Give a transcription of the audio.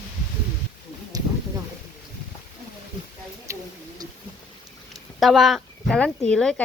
แต่ว่าการันตีเลย